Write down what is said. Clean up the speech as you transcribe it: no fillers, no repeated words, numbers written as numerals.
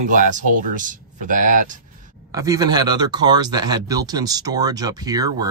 Glass holders for that. I've even had other cars that had built-in storage up here where